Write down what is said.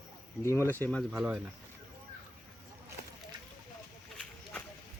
ডিম হলে সেই মাছ ভালো হয় না।